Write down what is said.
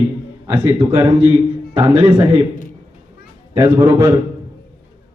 असे तुकारामजी तांदळे साहेब, त्याचबरोबर.